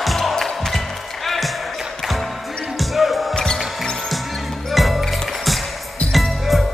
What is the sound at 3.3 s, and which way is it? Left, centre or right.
Music, centre.